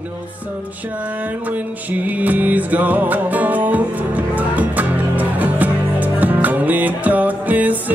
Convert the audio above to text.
No sunshine when she's gone. Only darkness.